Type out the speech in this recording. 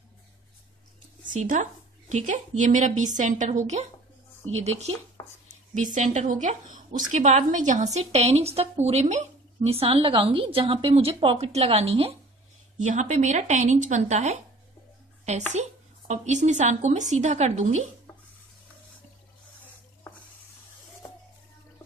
सीधा, ठीक है। ये मेरा 20 सेंटर हो गया, ये देखिए 20 सेंटर हो गया। उसके बाद मैं यहाँ से 10 इंच तक पूरे में निशान लगाऊंगी जहां पे मुझे पॉकेट लगानी है। यहाँ पे मेरा 10 इंच बनता है ऐसे। अब इस निशान को मैं सीधा कर दूंगी।